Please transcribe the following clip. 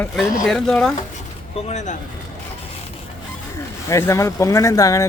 ഇതിന്റെ പേരെന്തുവാടാ? ഗൈസ്, നമ്മൾ പൊങ്ങണേം താങ്ങണേ.